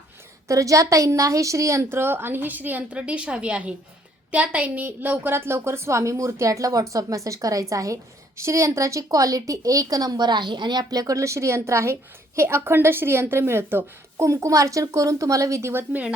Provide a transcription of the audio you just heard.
तर ज्या ताईंना हे श्रीयंत्र आणि ही श्रीयंत्र डिश हवी आहे, त्या ताईंनी लवकरात लवकर स्वामी मूर्ती आर्टला व्हॉट्सअप मेसेज करायचा आहे. श्रीयंत्राची क्वालिटी एक नंबर आहे आणि आपल्याकडलं श्रीयंत्र आहे हे अखंड श्रीयंत्र मिळतं. कुमकुमार्चन करून तुम्हाला विधिवत मिळणार.